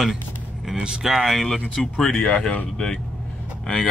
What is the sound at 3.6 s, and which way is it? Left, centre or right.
Speech, left.